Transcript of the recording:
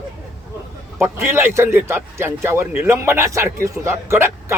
पक्की लायसन देतात त्यांच्यावर निलंबनासारखी सुद्धा कडक.